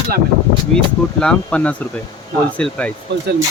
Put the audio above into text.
लांब आहे. 20 फूट लांब, 50 रुपये wholesale price. Wholesale.